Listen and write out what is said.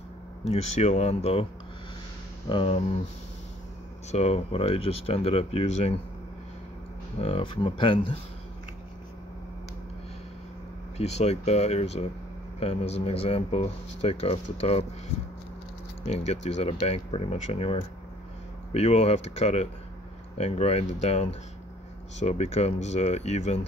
New seal on though. So what I just ended up using from a pen piece like that. Here's a pen as an example. Let's take off the top. You can get these at a bank pretty much anywhere, but you will have to cut it and grind it down so it becomes even.